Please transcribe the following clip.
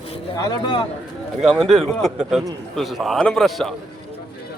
അത് കമന്റ് വരും. സാധനം ഫ്രഷാ.